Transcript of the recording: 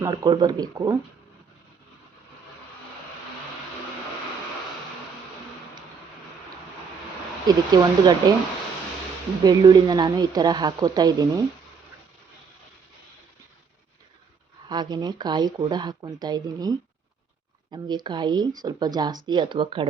ಮಾಡ್ಕೊಂಡು ಬರಬೇಕು. ಇದಕ್ಕೆ ಒಂದು ಗಡ್ಡೆ ಬೆಳ್ಳುಳ್ಳಿನ ನಾನು ಈ ಥರ ಹಾಕೋತಾ ಇದ್ದೀನಿ. ಹಾಗೆಯೇ ಕಾಯಿ ಕೂಡ ಹಾಕ್ಕೊತಾ ಇದ್ದೀನಿ. ನಮಗೆ ಕಾಯಿ ಸ್ವಲ್ಪ ಜಾಸ್ತಿ ಅಥವಾ ಕಡಿಮೆ.